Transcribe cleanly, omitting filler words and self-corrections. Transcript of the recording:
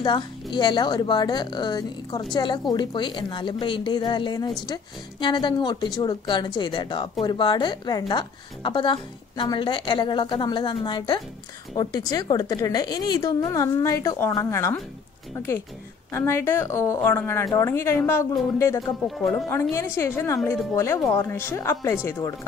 ഇതാ ഈ ഇല ഒരുപാട് കുറച്ച് ഇല കൂടിപ്പോയി, എന്നാലും പെയിൻറ്റ് ചെയ്തതല്ലേ എന്ന് വെച്ചിട്ട് ഞാനതങ്ങ് ഒട്ടിച്ചു കൊടുക്കുകയാണ് ചെയ്തത് കേട്ടോ. അപ്പോൾ ഒരുപാട് വേണ്ട. അപ്പോൾ ദാ നമ്മളുടെ ഇലകളൊക്കെ നമ്മൾ നന്നായിട്ട് ഒട്ടിച്ച് കൊടുത്തിട്ടുണ്ട്. ഇനി ഇതൊന്ന് നന്നായിട്ട് ഉണങ്ങണം. ഓക്കെ, നന്നായിട്ട് ഉണങ്ങണം കേട്ടോ. ഉണങ്ങി കഴിയുമ്പോൾ ആ ഗ്ലൂവിന്റെ ഇതൊക്കെ പൊക്കോളും. ഉണങ്ങിയതിന് ശേഷം നമ്മൾ ഇതുപോലെ വാർണിഷ് അപ്ലൈ ചെയ്ത് കൊടുക്കാം.